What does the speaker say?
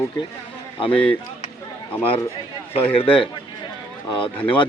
के আমি আমার সহৃদয় ধন্যবাদ।